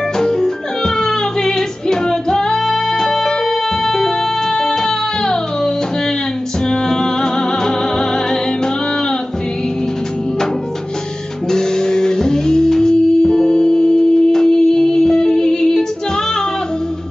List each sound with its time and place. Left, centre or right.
0.2 s music: centre
6.7 s music: centre
11.5 s music: centre